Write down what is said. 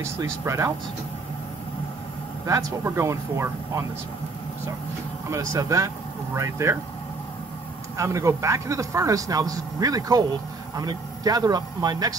Nicely spread out. That's what we're going for on this one. So I'm going to set that right there. I'm going to go back into the furnace now. This is really cold. I'm going to gather up my next